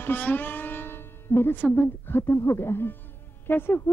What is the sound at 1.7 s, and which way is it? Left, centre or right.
A woman's voice, left.